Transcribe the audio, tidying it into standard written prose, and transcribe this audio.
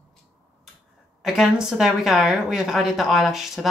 Again, so there we go. We have added the eyelash to